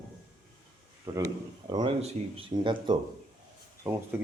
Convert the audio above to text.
Total. আর ওরা singer তো সমস্ত।